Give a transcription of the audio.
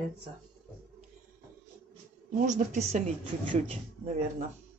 Можно присолить чуть-чуть, наверное.